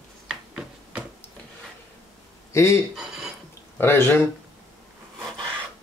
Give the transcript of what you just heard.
I režem.